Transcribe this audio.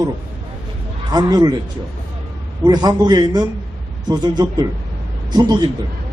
강요를 했죠. 우리 한국에 있는 조선족들, 중국인들.